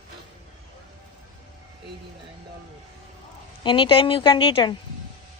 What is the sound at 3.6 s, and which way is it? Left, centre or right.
A woman's voice, centre.